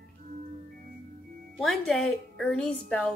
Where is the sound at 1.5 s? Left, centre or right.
Centre.